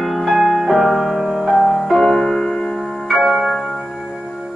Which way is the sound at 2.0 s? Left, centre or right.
Centre.